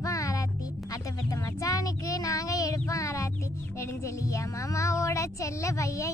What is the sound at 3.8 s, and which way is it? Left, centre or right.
Music, left.